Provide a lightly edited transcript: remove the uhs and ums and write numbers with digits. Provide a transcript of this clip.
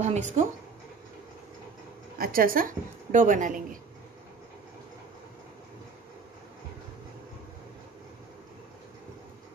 हम इसको अच्छा सा डो बना लेंगे।